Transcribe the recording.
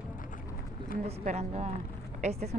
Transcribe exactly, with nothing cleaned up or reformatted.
Ando esperando a... Este es un